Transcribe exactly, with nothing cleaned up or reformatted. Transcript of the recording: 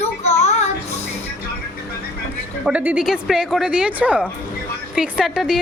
ওটা দিদিকে স্প্রে করে দিয়েছো? ফিক্সারটা দিয়ে।